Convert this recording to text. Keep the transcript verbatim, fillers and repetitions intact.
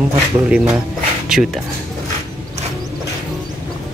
empat puluh lima juta.